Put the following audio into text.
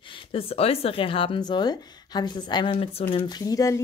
das Äußere haben soll, habe ich das einmal mit so einem Fliederli.